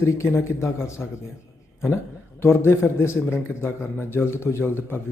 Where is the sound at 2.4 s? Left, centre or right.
Left.